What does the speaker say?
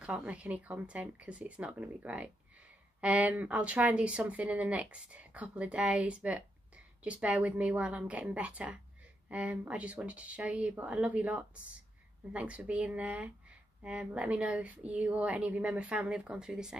Can't make any content because it's not going to be great. I'll try and do something in the next couple of days, but just bear with me while I'm getting better. I just wanted to show you, but I love you lots and thanks for being there. Let me know if you or any of your member family have gone through the same.